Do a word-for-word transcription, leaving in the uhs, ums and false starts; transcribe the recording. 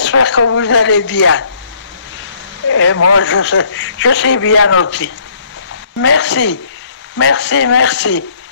J'espère que vous allez bien. Et moi, je, sais, je suis bien aussi. Merci, merci, merci.